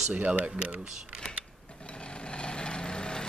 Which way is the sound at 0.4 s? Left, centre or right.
Right.